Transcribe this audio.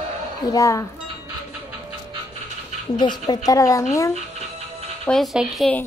Ir a despertar a Damián. Pues hay que.